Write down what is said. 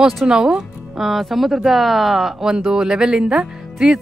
Almost ನಾವು ಸಮುದ್ರದ ಒಂದು ಲೆವೆಲಿಂದ 3.